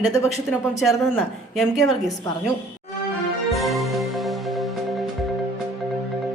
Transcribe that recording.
ഇടതുപക്ഷത്തിനൊപ്പം ചേർന്നതെന്ന് MK Varghese പറഞ്ഞു.